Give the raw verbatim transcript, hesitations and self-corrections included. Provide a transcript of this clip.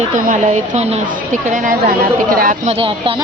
तुम्हाला इथूनच, तिकडे नाही जाणार, तिकडे आतमध्ये आता ना.